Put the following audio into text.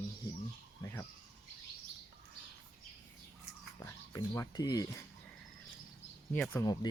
หินนะครับ เป็นวัดที่ เงียบสงบดี